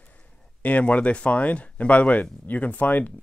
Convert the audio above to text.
And what did they find? And by the way, you can find